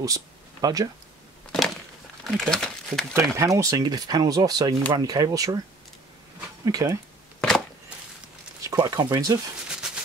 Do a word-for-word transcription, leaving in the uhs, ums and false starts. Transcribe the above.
Little spudger. Okay, so doing panels, so you can get the panels off so you can run your cables through. Okay, it's quite comprehensive.